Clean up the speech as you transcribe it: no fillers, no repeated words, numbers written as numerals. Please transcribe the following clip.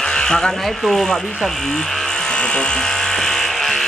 Makanya itu nggak bisa, Bi.